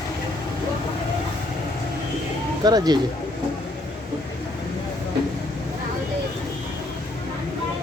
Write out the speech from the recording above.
करा जे जे.